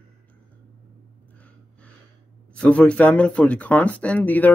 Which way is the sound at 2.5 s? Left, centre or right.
Centre.